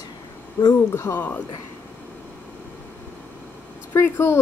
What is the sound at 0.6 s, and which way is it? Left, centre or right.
Speech, left.